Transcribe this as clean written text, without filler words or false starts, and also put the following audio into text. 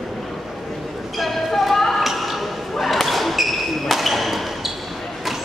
Service over. 12.